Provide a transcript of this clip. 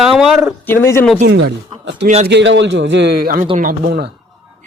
আমার কিনে দিয়েছে নতুন গাড়ি, আর তুমি আজকে এটা বলছো যে আমি তো নাচবো না।